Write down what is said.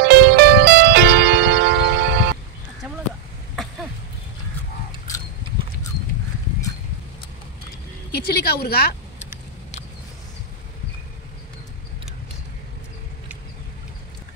பச்சை மிளகா, கிச்சிலிக்காய் ஊறுகாய்.